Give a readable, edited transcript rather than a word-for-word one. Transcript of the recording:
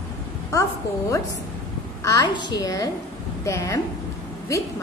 Of course, I share them with